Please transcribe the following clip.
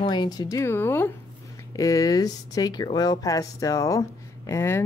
Going to do is take your oil pastel and